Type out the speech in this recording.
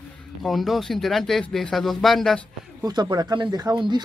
Con dos integrantes de esas dos bandas. Justo por acá me han dejado un disco.